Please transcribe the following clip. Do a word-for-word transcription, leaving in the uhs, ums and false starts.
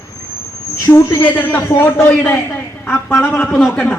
Shoot ചെയ്തെടുത്ത ഫോട്ടോയുടെ ആ പളപളപ്പ് നോക്കണ്ട.